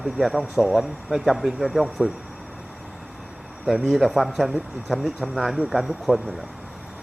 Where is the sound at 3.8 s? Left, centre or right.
Centre.